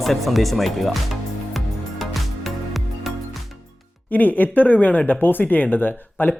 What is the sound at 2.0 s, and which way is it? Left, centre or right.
Music, centre.